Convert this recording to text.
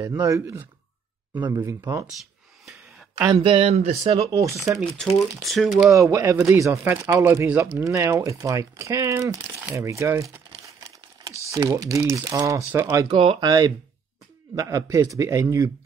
No moving parts. And then the seller also sent me two whatever these are. In fact, I'll open these up now if I can. There we go. Let's see what these are. So I got a, that appears to be a new